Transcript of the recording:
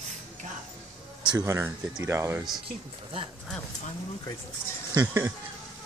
God. $250. Keep them for that. I will find one on Craigslist.